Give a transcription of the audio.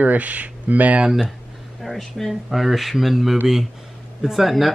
Irishman. Irishman movie. It's that